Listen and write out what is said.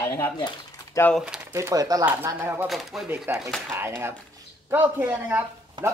นะครับเนี่ยจะไปเปิดตลาดนั้นนะครับ ว่ากล้วยเบรกแตกไปขายนะครับ ก็โอเคนะครับแล้ว